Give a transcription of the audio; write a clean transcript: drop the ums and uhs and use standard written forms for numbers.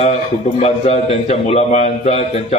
कुटुंबांचा, त्यांच्या मुलाबाळांचा, त्यांच्या.